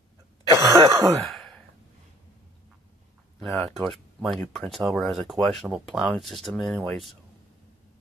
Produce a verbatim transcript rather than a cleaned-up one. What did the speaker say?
Now, of course, mind you, Prince Albert has a questionable plowing system anyway, so.